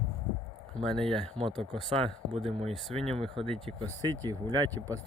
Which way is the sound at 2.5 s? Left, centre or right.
Centre.